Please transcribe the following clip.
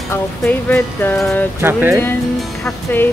Our favorite Korean cafe.